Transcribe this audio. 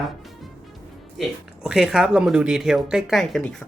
โอเคครับ เรามาดู detail ใกล้ๆกันอีกสัก